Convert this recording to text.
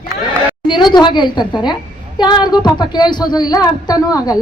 ವಿರುದ್ಧವಾಗಿ ಹೇಳ್ತಿರ್ತಾರೆ. ಯಾರಿಗೂ ಪಾಪ ಕೇಳಿಸೋದು ಇಲ್ಲ, ಅರ್ಥನೂ ಆಗಲ್ಲ.